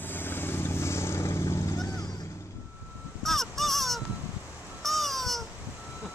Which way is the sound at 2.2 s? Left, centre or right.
Left.